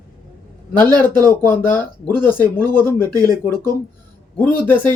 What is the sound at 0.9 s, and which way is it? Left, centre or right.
Speech, centre.